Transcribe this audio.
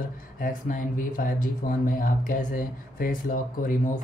X9V 5G phone में आप कैसे फेस लॉक को रिमूव।